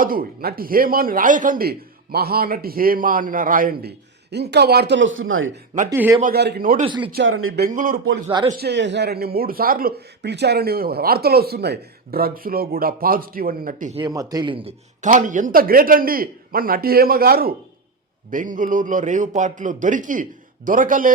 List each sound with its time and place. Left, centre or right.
0.0 s speech: right
5.9 s a man's voice: centre
6.3 s speech: right
6.8 s speech: right
7.1 s speech: right
8.3 s speech: centre
8.5 s speech: right
14.0 s speech: centre; by 21.1 s right